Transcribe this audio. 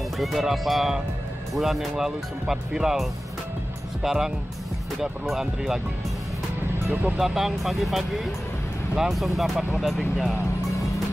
Beberapa bulan yang lalu sempat viral, sekarang tidak perlu antri lagi. Cukup datang pagi-pagi, langsung dapat odadingnya.